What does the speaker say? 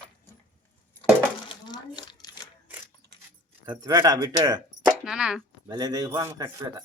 కత్తిపేట bit. నానా. భలే దిగిపోను కత్తిపేట.